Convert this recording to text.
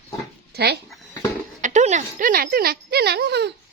ใช่ อ่ะ ตู้น่ะ ตู้น่ะ ตู้น่ะ ตู้น่ะ